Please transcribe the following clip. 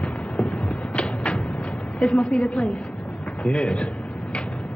This must be the place. Yes.